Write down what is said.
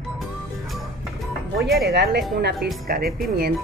Voy a agregarle una pizca de pimienta.